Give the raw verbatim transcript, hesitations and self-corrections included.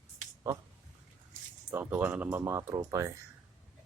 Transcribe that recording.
Oh, tuwang-tuwa na naman mga tropa eh.